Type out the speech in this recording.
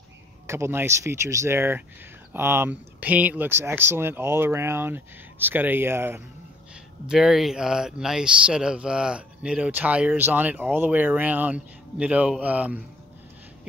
A couple nice features there. Paint looks excellent all around. It's got a very nice set of Nitto tires on it all the way around. Nitto.